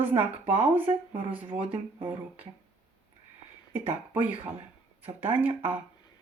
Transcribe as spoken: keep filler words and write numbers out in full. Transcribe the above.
Знак паузи ми розводимо руки. І так, поїхали. Завдання А.